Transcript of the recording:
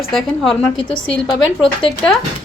দেখেন হলমার্কিত সিল পাবেন প্রত্যেকটা।